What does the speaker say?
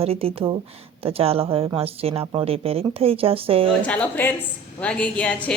ભરી દીધું. તો ચાલો, હવે મશીન આપણું રિપેરિંગ થઈ જશે. તો ચાલો ફ્રેન્ડ્સ, વાગી ગયા છે.